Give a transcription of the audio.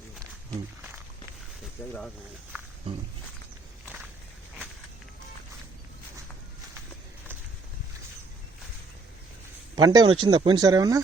పంట ఏమైనా వచ్చిందా పోయినసారి ఏమన్నా?